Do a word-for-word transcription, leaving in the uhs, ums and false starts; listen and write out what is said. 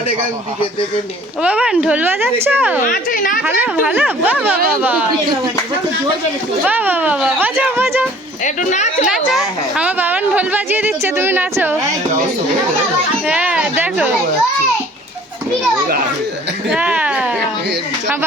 এখান থেকে দেখে নে। ও বাবা, ঢোল বাজাচ্ছ? ভালো ভালো, বাহ বাহ বাহ বাহ বাহ বাহ বাহ বাহ, বাজাও বাজাও, একটু নাচো। নাচো। আমার বাবান ঢোল বাজিয়ে দিচ্ছে, তুমি নাচো। হ্যাঁ দেখো, হ্যাঁ।